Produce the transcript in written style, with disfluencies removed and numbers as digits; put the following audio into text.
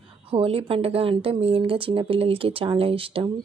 హోలీ పండుగ అంటే మెయిన్గా చిన్నపిల్లలకి చాలా ఇష్టం.